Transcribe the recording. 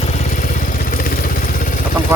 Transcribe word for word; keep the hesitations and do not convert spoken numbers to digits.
เราต้องคอย